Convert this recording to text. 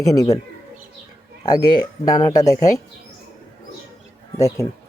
দেখে নেবেন। আগে ডানাটা দেখাই, দেখেন।